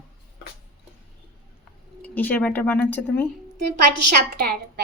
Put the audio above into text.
কিসের ব্যাটার বানাচ্ছ তুমি? তুমি পাটি সাপটার।